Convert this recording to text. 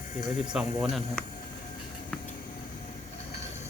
ติดไว้ 12 โวลต์นะครับ